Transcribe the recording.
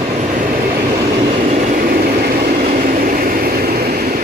(no speech)